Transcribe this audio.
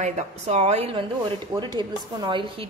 தான். So oil வந்து ஒரு table spoon oil heat.